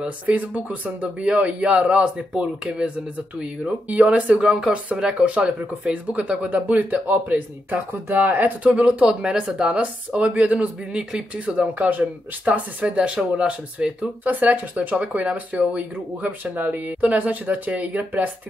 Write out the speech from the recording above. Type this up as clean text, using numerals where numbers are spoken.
Facebooku sam dobijao i ja razne poruke vezane za tu igru. I one se uglavnom, kao što sam rekao, šalje preko Facebooka, tako da budite oprezni. Tako da, eto, to je bilo to od mene za danas. Ovo je bio jedan ozbiljniji klip, čisto da vam kažem šta se sve dešava u našem svetu. Sva sreća što je čovek koji je namestio ovu igru uhapšen, ali to ne znači da će igra prestati.